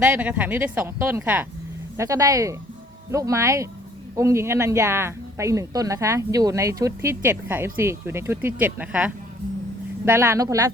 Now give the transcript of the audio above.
ได้ในกระถางนี้ได้2ต้นค่ะ แล้วก็ได้ ลูกไม้ องค์หญิงอนัญญาไปอีก1ต้นนะคะ อยู่ในชุดที่7ค่ะ FC อยู่ในชุดที่7นะคะ ดารานพรัตน์